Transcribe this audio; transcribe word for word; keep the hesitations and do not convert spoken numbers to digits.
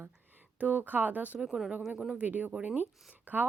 তো খাওয়া দাওয়ার সময় কোনো রকমের কোনো ভিডিও করিনি। খাওয়া।